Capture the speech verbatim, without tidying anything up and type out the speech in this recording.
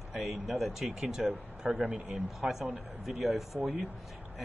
Another Tkinter programming in Python video for you.